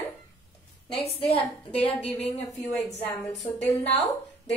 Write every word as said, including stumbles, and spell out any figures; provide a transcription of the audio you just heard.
Next they have they are giving a few examples. So till now they